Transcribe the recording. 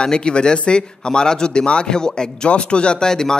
आने की वजह से हमारा जो दिमाग है वो एग्जॉस्ट हो जाता है, दिमाग।